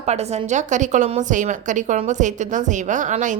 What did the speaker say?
சாப்பாடு செஞ்சால் கறி குழம்பும் செய்வேன், கறி குழம்பும் சேர்த்து தான் செய்வேன். ஆனால்.